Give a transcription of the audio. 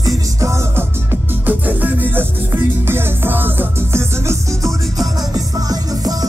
Die nicht da. Und der Lemi lässt mich fliegen wie ein Faser. Wir sind nicht wie du, die kann nicht mal eine Fahrt.